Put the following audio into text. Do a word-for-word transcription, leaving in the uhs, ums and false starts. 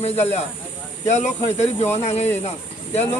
जाल्या ते लोक खंय तरी भिवन हांगा येयना ते लोक.